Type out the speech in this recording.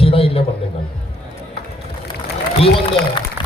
ಸೀದಾ ಇಲ್ಲೇ ಬಂದೆ ನಾನು. ಈ ಒಂದು.